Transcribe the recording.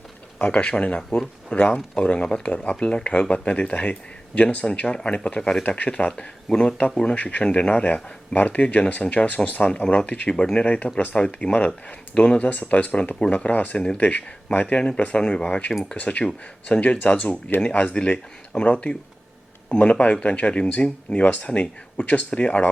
आकाशवाणी नागपूर, राम औरंगाबादकर आपल्याला ठळक बातम्या देत आहे. जनसंचार आणि पत्रकारिता क्षेत्रात गुणवत्तापूर्ण शिक्षण देणाऱ्या भारतीय जनसंचार संस्थान अमरावतीची बडनेरा इथं प्रस्तावित इमारत 2027पर्यंत पूर्ण करा, असे निर्देश माहिती आणि प्रसारण विभागाचे मुख्य सचिव संजय जाजू यांनी आज दिले. अमरावती मनपा आयुक्तांच्या रिमझिम निवासस्थानी उच्चस्तरीय आढावा.